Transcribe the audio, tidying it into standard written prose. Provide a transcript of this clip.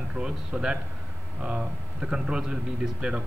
Controls so that the controls will be displayed.